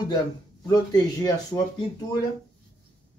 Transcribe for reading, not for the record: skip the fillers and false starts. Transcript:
Proteger a sua pintura.